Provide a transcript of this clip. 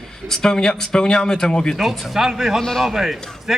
Spełniamy tę obietnicę. Do salwy honorowej!